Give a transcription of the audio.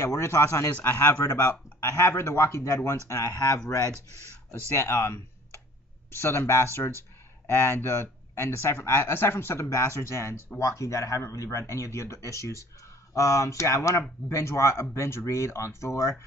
Yeah, what are your thoughts on this? I have read The Walking Dead once, and I have read Southern Bastards, and aside from Southern Bastards and Walking Dead, I haven't really read any of the other issues. So yeah, I want to binge read on Thor.